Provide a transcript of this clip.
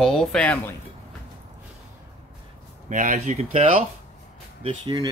Whole family. Now, as you can tell, this unit